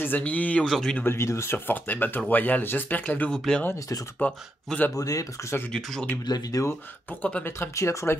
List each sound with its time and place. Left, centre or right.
0.0 s speech: left
0.7 s speech: centre
1.0 s speech: left
3.3 s speech: centre
4.2 s speech: left
4.9 s speech: left
5.7 s speech: centre
6.2 s speech: left
7.1 s speech: left
7.4 s speech: left